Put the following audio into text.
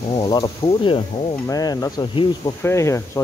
Oh, a lot of food here. Oh man, that's a huge buffet here. So.